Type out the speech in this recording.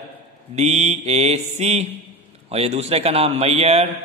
DAC और ये दूसरे का नाम मेयर।